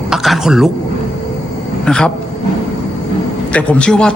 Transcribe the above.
อาการขนลุกนะครับ แต่ผมเชื่อว่า